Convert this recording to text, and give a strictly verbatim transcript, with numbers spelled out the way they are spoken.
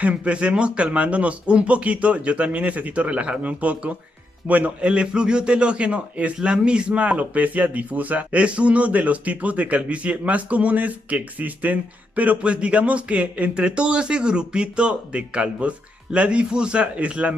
Empecemos calmándonos un poquito, yo también necesito relajarme un poco. Bueno, el efluvio telógeno es la misma alopecia difusa, es uno de los tipos de calvicie más comunes que existen, pero pues digamos que entre todo ese grupito de calvos, la difusa es la